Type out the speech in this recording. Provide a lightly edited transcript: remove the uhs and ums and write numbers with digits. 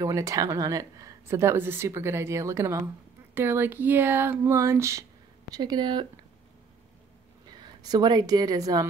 Going to town on it. So that was a super good idea. Look at them all. They're like, yeah, lunch. Check it out. So what I did is